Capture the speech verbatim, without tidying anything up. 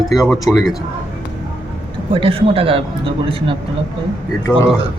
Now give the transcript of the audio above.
থেকে আবার চলে গেছে। তো কয়টার সময় টাকা উদ্ধার করেছেন আপনারা প্রায়? এটা।